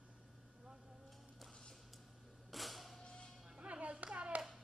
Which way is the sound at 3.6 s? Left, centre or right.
Right.